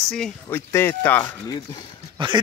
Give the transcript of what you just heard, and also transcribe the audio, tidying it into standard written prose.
80.